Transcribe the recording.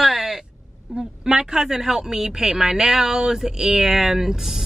But my cousin helped me paint my nails and